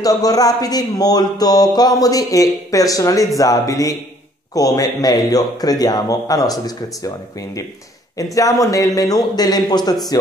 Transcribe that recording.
Toggle rapidi, molto comodi e personalizzabili come meglio crediamo a nostra discrezione. Quindi entriamo nel menu delle impostazioni.